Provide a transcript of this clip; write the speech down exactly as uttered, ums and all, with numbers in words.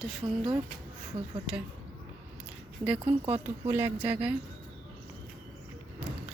সুন্দর ফুল ফোটে। দেখুন কত ফুল এক জায়গায়।